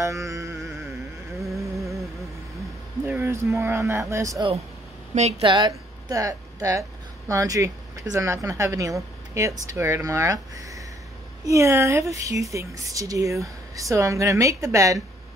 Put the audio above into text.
There was more on that list. Oh, make that laundry, because I'm not going to have any pants to wear tomorrow. Yeah, I have a few things to do. So I'm going to make the bed.